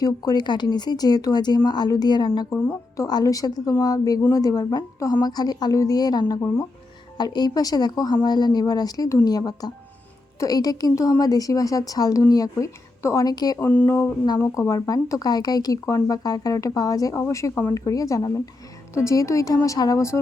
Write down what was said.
Cube করে কাটি নিছি, যেহেতু আজি হামা আলু দিয়ে রান্না করবো, তো আলুর সাথে তোমার বেগুনও দেবার পান, তো হামা খালি আলু দিয়ে রান্না করবো। আর এই পাশে দেখো হামার এলা নেবার আসলে ধনিয়া পাতা। তো এইটা কিন্তু আমার দেশি ভাষার ছাল ধনিয়া কই, তো অনেকে অন্য নামও কবার পান। তো কায় কায় কী কন বা কার কার ওটা পাওয়া যায় অবশ্যই কমেন্ট করিয়ে জানাবেন। তো যেহেতু এটা আমার সারা বছর।